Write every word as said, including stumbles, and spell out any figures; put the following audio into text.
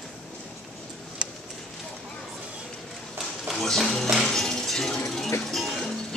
What's going on?